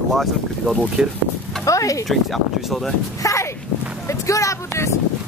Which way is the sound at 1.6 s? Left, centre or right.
Left.